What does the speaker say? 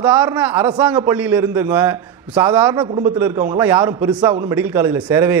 சாதாரண அரசாங்க பள்ளியில் இருந்தவங்க, சாதாரண குடும்பத்தில் இருக்கவங்கலாம் யாரும் பெருசாக ஒன்றும் மெடிக்கல் காலேஜில் சேரவே.